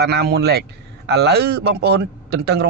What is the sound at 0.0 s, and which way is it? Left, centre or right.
A man's voice, right.